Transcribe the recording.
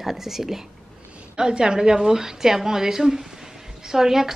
खाँदैछ Sidley. अहिले चाहिँ हामीले अब चिया बनाउँदैछौँ। सरी, यहाँ।